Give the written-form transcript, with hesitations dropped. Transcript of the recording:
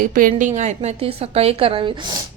Pending आहेत ना, ती सकाळी करावी.